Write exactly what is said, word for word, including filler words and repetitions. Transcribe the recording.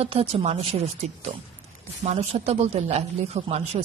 হচ্ছে মানুষের অস্তিত্ব। মানবসত্তা বলতে লেখক মানুষের।